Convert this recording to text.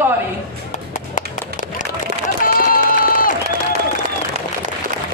Kategorii.